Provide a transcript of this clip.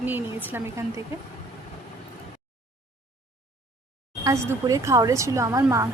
নিয়ে নিয়েছিলাম এখান থেকে। আজ দুপুরে খাবারে ছিল আমার মাংস।